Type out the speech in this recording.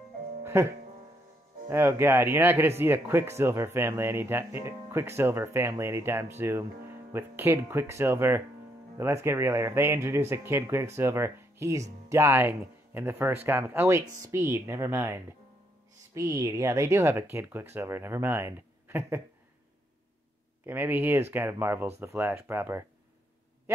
Oh god, you're not going to see a Quicksilver family anytime soon with Kid Quicksilver. But let's get real here. If they introduce a Kid Quicksilver, he's dying in the first comic. Oh wait, Speed. Never mind. Speed. Yeah, they do have a Kid Quicksilver. Never mind. Okay, maybe he is kind of Marvel's The Flash proper.